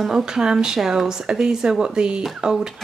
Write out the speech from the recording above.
Old clamshells. These are what the old